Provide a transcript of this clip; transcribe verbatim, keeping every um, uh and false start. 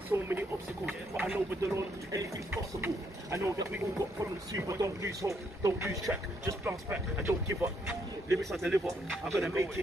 So many obstacles, but I know with the Lord anything's possible. I know that we all got problems too, but don't lose hope, don't lose track, just bounce back and don't give up. Lyrics I deliver, I'm gonna make it.